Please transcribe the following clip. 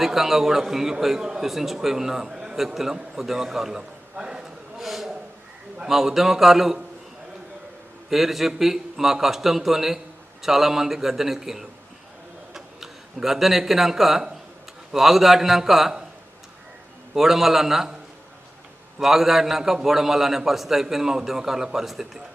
ఆర్థికంగా కూడా కుంగిపోయి కృషించిపోయి ఉన్న వ్యక్తులం ఉద్యమకారులం. మా ఉద్యమకారులు పేరు చెప్పి మా కష్టంతోనే చాలామంది గద్దెనెక్కిండ్రు. గద్దెనెక్కినాక వాగు దాటినాక ఓడమల్లన్న, వాగు దాటినాక బోడమల్ల అనే పరిస్థితి అయిపోయింది మా ఉద్యమకారుల పరిస్థితి.